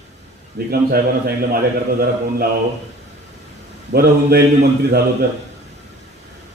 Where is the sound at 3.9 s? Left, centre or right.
Right.